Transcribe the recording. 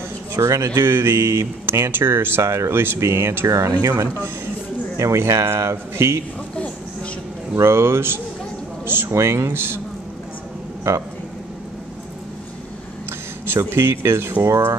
So we're going to do the anterior side, or at least be anterior on a human. And we have Pete, Rose, swings, up. So Pete is for